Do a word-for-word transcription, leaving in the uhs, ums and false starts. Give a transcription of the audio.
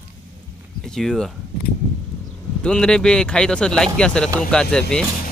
यो तुंद्रे B खाई तसं लाग असं तू का बी.